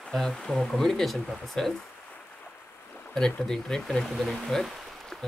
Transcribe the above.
for communication purposes. Connect to the internet, connect to the network.